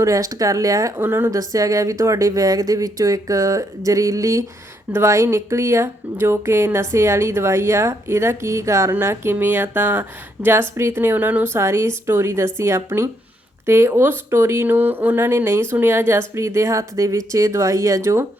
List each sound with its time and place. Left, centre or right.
0.0 s speech: right
1.0 s speech: right
1.3 s speech: right